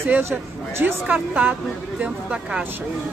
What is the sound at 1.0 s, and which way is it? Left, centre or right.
Speech, right.